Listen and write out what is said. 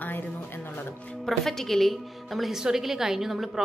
ആയിരുന്നു എന്നുള്ളത്. പ്രൊഫറ്റിക്കലി നമ്മൾ ഹിസ്റ്റോറിക്കലി കഴിഞ്ഞു, നമ്മൾ.